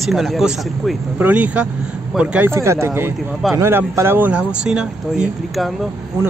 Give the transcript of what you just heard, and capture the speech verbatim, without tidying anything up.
Haciendo las cosas circuito, ¿no? Prolijas, porque ahí fíjate que, que no eran para vos las bocinas. Estoy explicando. Uno.